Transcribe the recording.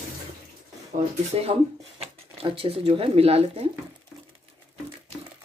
और इसे हम अच्छे से जो है मिला लेते हैं।